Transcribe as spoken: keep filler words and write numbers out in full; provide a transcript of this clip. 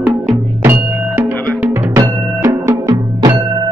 Apa?